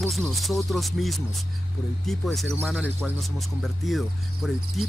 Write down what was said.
Nosotros mismos, por el tipo de ser humano en el cual nos hemos convertido, por el tipo